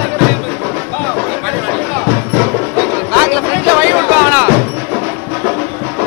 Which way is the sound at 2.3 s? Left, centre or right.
Right.